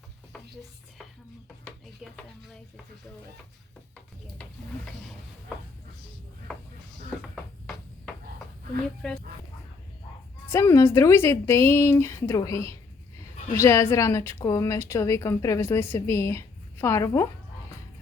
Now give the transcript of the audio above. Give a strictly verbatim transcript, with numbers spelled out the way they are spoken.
I just, um, I guess I'm lazy to go and get it. Okay. Can you press? Це у нас, друзі, день другий. Вже зраночку ми з чоловіком привезли собі фарбу.